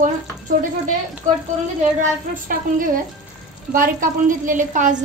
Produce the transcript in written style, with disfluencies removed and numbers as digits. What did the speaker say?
आपण छोटे छोटे कट करून घेतलेले ड्रायफ्रुट्स टाकून घेऊयात. बारीक कापून घेतलेले काजू.